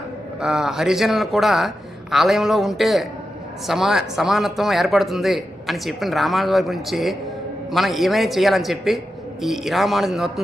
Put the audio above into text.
హరిజనులు కూడా ఆలయంలో ఉంటే సమానత్వం ఏర్పడుతుంది అని చెప్పిన రామానుజ వారి గురించి మనం ఏమైనా చేయాలని చెప్పి ఈ రామానుజ నూతన.